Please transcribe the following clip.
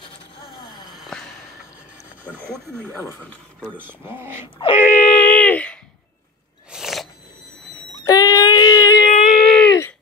When Horton the elephant heard a small.